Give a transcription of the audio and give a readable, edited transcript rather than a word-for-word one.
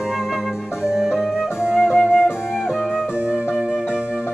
(no speech)